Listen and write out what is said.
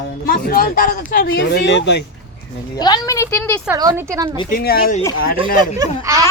మస్తు రోజుల తర్వాత వచ్చిన రీల్స్. లేదు బాయ్. ఇవన్నీ మీ నితిన్ తీస్తాడు. ఓ నితిన్ అన్న. నితిన్ కాదు, ఆడినాడు.